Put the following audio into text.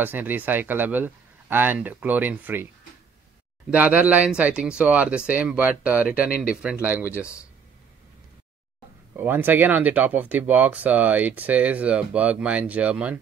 Recyclable and chlorine free. The other lines, I think so, are the same but written in different languages. Once again, on the top of the box, it says Burgma in German.